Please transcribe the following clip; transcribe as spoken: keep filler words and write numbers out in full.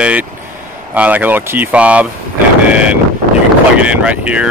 Uh, like a little key fob, and then you can plug it in right here.